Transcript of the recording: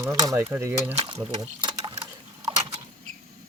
നന്നായി കഴുകി കഴിഞ്ഞാൽ ഒന്ന് പോകും.